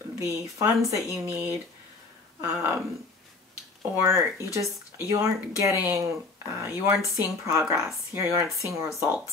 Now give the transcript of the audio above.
the funds that you need, or you aren't getting, you aren't seeing progress here, you aren't seeing results.